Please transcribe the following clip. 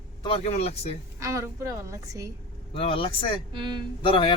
তোমার কেমন লাগছে? আমার উপরে ভালো লাগছে। ভালো লাগছে? হুম। ধরো।